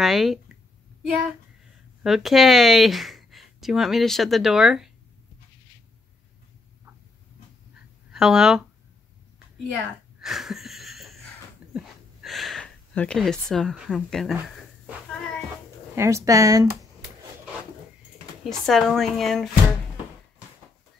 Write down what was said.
Right? Yeah. Okay. Do you want me to shut the door? Hello? Yeah. Okay, so I'm gonna... Hi. There's Ben. He's settling in for